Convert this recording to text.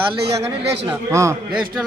గాలి వేయగానే లేచిన. లేచిన.